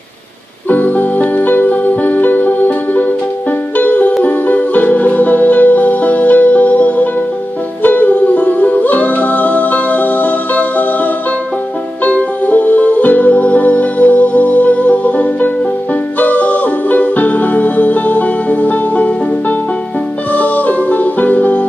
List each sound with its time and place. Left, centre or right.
0.7 s music: left
20.3 s music: left